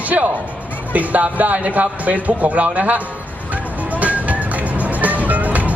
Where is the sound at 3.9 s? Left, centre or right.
Right.